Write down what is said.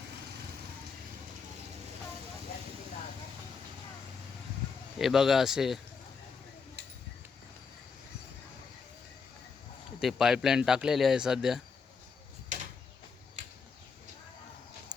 हे बघा, असे इथे पाईपलाईन टाकलेली आहे सध्या.